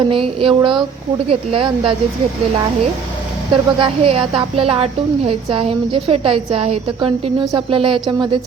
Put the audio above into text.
एवढं कूट घेतलं आहे, अंदाजेच घेतलेलं आहे. तर बघा, हे आता आपल्याला आटून घ्यायचं आहे, म्हणजे फेटायचं आहे. तर कंटिन्यूस आपल्याला याच्यामध्येच.